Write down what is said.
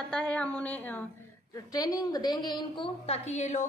आता है, हम उन्हें ट्रेनिंग देंगे इनको, ताकि ये लोग।